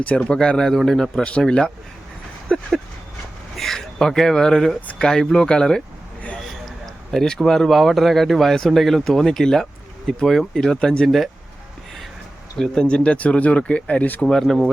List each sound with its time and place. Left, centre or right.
0.0 s a man's voice: centre
12.5 s speech: centre
14.3 s speech: centre